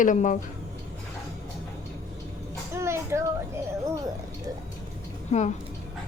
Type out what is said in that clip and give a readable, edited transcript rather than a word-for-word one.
केलं मग? मी डोळे उघडले. हां.